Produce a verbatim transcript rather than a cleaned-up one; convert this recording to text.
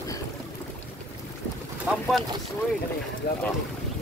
Tamban Fishery kani. Oh.